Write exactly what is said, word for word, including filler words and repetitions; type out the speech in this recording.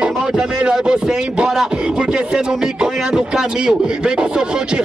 Irmão, é melhor você ir embora, porque cê não me ganha no caminho. Vem com seu front.